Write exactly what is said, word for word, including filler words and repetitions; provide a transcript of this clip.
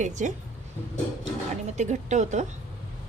घ्यायचे आणि मग ते घट्ट होतं.